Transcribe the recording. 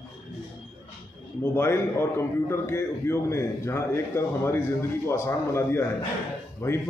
Mobile और computer के उपयोग ने जहां एक तरफ हमारी ज़िंदगी को आसान बना दिया है, वहीं।